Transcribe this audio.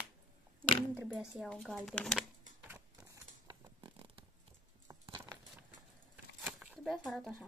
Dar nu trebuia să iau galben. Trebuia să arăt așa.